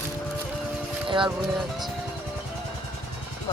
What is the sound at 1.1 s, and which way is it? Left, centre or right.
Speech, centre.